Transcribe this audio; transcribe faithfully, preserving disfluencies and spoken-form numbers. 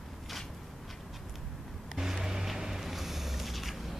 (no speech)